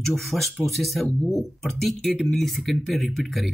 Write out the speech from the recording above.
जो first process है वो प्रत्येक 8 मिली सेकेंड पे रिपीट करेगा।